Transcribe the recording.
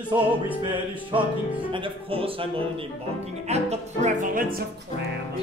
Is always very shocking, and of course I'm only mocking at the prevalence of cram.